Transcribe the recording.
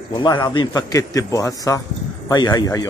والله العظيم فكيت تبه هسه. هي هي هي.